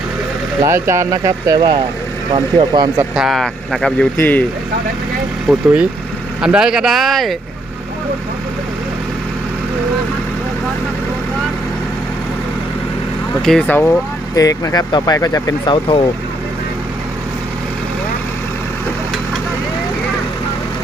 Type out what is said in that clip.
หลายอาจารย์นะครับ แต่ว่าความเชื่อความศรัทธานะครับอยู่ที่ ปู่ตุ๋ยอันใดก็ได้ เมื่อกี้เสาเอกนะครับ ต่อไปก็จะเป็นเสาโท